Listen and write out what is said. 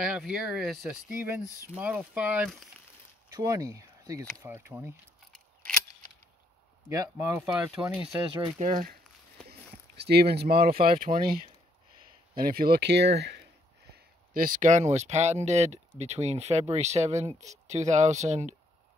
I have here is a Stevens Model 520. I think it's a 520. Yeah, Model 520 says right there. Stevens Model 520. And if you look here, this gun was patented between February 7th, 2000.